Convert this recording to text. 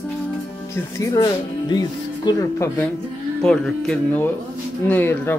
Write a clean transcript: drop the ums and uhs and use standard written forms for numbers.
Quisiera discúlpame porque no era.